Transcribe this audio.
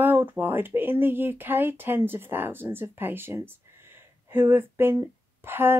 Worldwide, but in the UK, tens of thousands of patients who have been